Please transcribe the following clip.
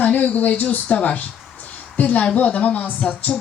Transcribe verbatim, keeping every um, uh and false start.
Tane uygulayıcı usta var. Dediler bu adama mal sat. Çok